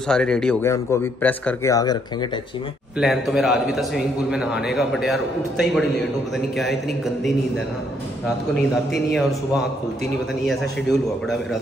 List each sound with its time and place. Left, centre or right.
0.1 s speech: centre
3.0 s a man's voice: centre
10.4 s a man's voice: centre